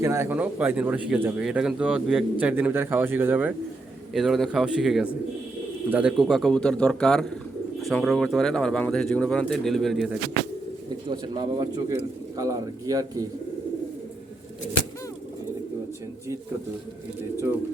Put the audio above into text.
কেনা এখনও কয়েকদিন পরে শিখে যাবে। এটা কিন্তু 2-1-4 দিনের ভিতরে খাওয়া শিখে যাবে। এই ধরনের খাওয়া শিখে গেছে। যাদের কোকা কবুতর দরকার সংগ্রহ করতে পারেন, আমার বাংলাদেশের যে কোনো প্রান্তে ডেলিভারি দিয়ে থাকি। দেখতে পাচ্ছেন মা বাবার চোখের কালার, গিয়ার কি, এই দেখতে পাচ্ছেন জিত কত, এই যে চোখ।